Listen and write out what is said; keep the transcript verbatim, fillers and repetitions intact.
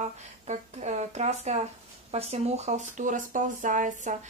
как краска по всему холсту расползается.